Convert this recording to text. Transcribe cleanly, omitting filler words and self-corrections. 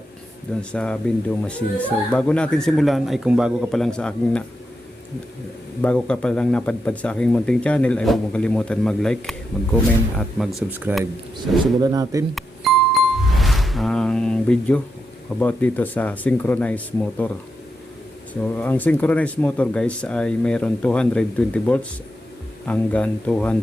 Doon sa vending machine. So bago natin simulan ay kung bago ka pa lang napadpad sa aking munting channel ay huwag mong kalimutan mag-like, mag-comment at mag-subscribe. So simulan natin ang video about dito sa synchronized motor. So ang synchronized motor, guys, ay mayroon 220 volts hanggang 200.